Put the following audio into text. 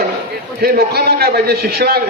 हे लोकांना काय पाहिजे? शिक्षणा.